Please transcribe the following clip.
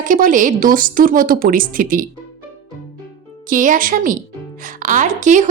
বলে দস্তুর মতো পরিস্থিতি। কে আসামি আর কে?